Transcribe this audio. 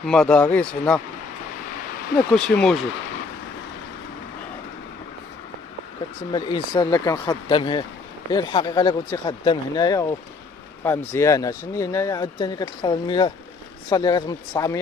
مدارس هنا كلشي موجود. كتسمى الإنسان الا كان خدام، هي الحقيقة الا كنتي خدام هنايا راه مزيانه. شني هنايا عاوتاني كتلقى ال salaire من 900.